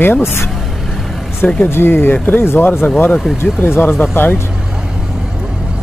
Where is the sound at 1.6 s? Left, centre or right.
Left.